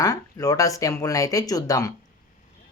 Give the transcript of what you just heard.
Lotus టెంపుల్ని అయితే చూద్దాం.